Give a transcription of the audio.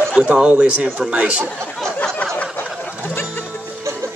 With all this information.